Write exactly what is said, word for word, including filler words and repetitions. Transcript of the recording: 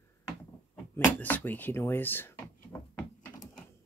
Make the squeaky noise.